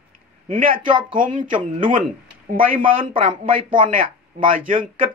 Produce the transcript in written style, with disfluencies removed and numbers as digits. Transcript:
អ្នកជាប់ឃុំចំនួន 38,000 នាក់ បើយើងគិត។